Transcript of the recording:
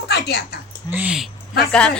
काटे आता. हो का?